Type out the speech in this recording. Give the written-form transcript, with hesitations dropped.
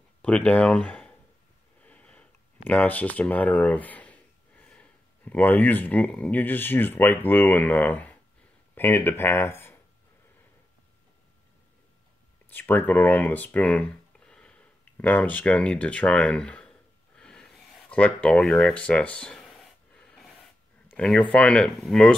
Put it down. Now it's just a matter of, well, you just used white glue and painted the path, sprinkled it on with a spoon. Now I'm just gonna need to try and collect all your excess. And you'll find that most